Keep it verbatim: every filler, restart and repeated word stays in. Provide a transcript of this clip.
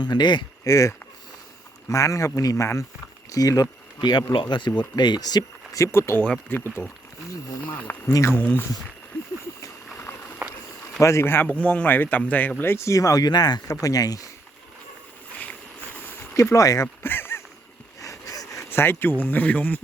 หันเด้เออหมันครับมื้อนี้หมันขี่รถปิกอัพเลาะก็สิบดได้สิบสิบกว่าโตครับสิบกว่าโต ยิ่งหงมากว่ะ ยิงหง ว่าสิไปหาบกม่วงหน่อยไปต่ำใจครับเลยขี่มาเอาอยู่หน้าครับพ่อใหญ่ เรียบร้อยครับ สายจูงครับผม